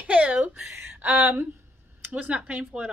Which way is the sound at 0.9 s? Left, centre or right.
Right.